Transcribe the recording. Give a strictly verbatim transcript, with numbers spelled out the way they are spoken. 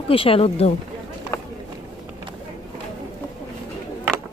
كيشعلوا الضوء.